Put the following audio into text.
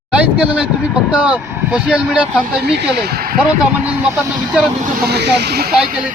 काहीच केलं नाही. तुम्ही फक्त सोशल मीडियात सांगताय मी केलंय. सर्वसामान्य लोकांना विचारा त्यांच्या समस्या आणि तुम्ही काय केले.